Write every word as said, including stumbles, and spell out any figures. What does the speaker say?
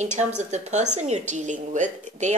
In terms of the person you're dealing with, they